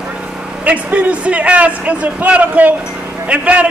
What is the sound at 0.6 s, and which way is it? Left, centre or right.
A man's voice, right.